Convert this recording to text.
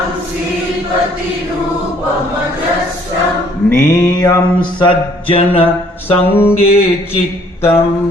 Neyyam sajjana sange cittam.